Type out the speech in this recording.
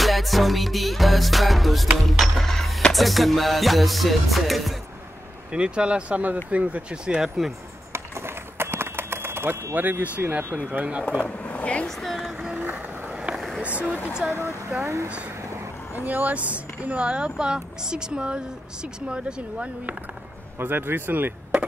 Flats, homie, die is wat ons doen. As die mother city. Can you tell us some of the things that you see happening? What have you seen happen growing up here? Gangsterism, they shoot each other with guns. And there was in Valhalla Park six murders in 1 week. Was that recently?